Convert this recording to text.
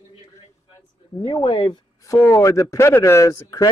New wave for the Predators, Craig.